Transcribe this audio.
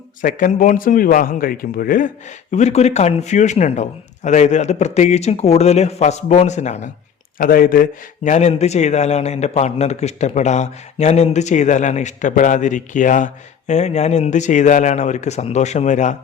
Second ബോൺസും വിവാഹം കഴിക്കുമ്പോൾ ഇവർക്കൊരു കൺഫ്യൂഷൻ ഉണ്ടാവും. അതായത് അത് പ്രത്യേകിച്ചും കൂടുതൽ ഫസ്റ്റ് ബോൺസിനാണ്. അതായത് ഞാൻ എന്ത് ചെയ്താലാണ് എന്റെ പാർട്ട്ണർക്ക് ഇഷ്ടപ്പെടാ, ഞാൻ എന്ത് ചെയ്താലാണ് ഇഷ്ടപ്പെടാതിരിക്കുക, ഞാൻ എന്ത് ചെയ്താലാണ് അവർക്ക് സന്തോഷം വരിക.